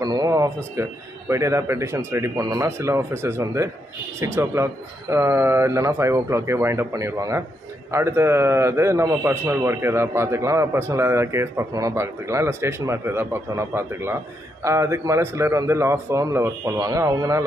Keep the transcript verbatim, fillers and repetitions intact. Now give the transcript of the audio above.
பண்ணுவோம். ஆஃபீஸ்க்கு போய்ட்டு எதாவது பெட்டிஷன்ஸ் ரெடி பண்ணோன்னா சில ஆஃபீஸர்ஸ் வந்து சிக்ஸ் ஓ கிளாக் இல்லைனா ஃபைவ் ஓ கிளாக்கே வைண்ட் அப் பண்ணிடுவாங்க. அடுத்தது நம்ம பர்சனல் ஒர்க் எதாவது பார்த்துக்கலாம். பர்சனலாக ஏதாவது கேஸ் பார்க்கணுன்னா பார்த்துக்கலாம். இல்லை ஸ்டேஷன் மேட்ரு எதாவது பார்க்கணுன்னா பார்த்துக்கலாம். அதுக்கு மேலே சிலர் வந்து லா ஃபேர்மில் ஒர்க் பண்ணுவாங்க. அவங்கன்னா.